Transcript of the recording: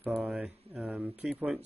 by key points.